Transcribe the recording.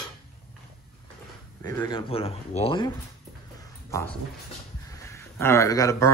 Maybe they're gonna put a wall here? Possible. All right, we got a burn.